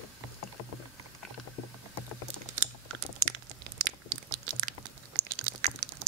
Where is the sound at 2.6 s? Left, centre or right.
Right.